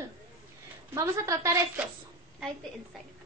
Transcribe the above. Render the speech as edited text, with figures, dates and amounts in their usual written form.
Vamos a tratar estos. I like the inside.